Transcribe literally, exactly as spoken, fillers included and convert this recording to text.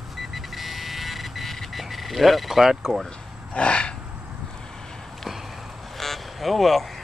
Yep, Clyde quarter. Oh well.